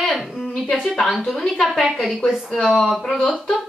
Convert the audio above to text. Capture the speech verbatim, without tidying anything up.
Mi piace tanto. L'unica pecca di questo prodotto